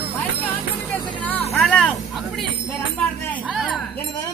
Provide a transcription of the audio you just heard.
மைக்க ஆன் பண்ணி பேசுங்கண்ணா. ஹலோ. அப்படி. அன்பார்ந்த எனது.